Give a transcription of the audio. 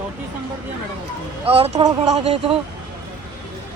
34 number दिया madam आपने। और थोड़ा बढ़ा दे तो।